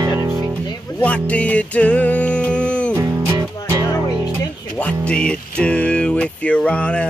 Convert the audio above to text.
What do you do? What do you do if you're on